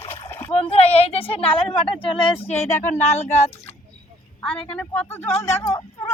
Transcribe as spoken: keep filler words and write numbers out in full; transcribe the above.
বন্ধুরা, এই যে সেই নালের মাঠে চলে এসেছি। এই দেখো নাল গাছ, আর এখানে কত জল দেখো, পুরো।